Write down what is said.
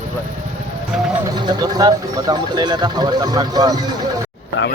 તો દોસ્તાર, બધા મત લઈ લેતા, હવે ચાલના ઘર.